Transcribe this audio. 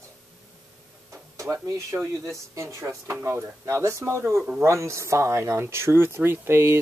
Let me show you this interesting motor. Now this motor runs fine on true three-phase.